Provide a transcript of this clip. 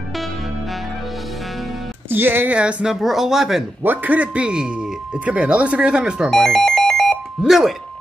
EAS number 11. What could it be? It's gonna be another severe thunderstorm warning. Knew it!